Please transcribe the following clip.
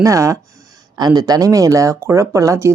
ஏன்னா அந்த தனிமையில் குழப்பம்லாம்.